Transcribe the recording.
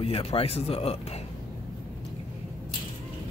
Yeah, prices are up.